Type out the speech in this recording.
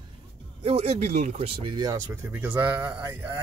It'd be ludicrous to me, to be honest with you, because I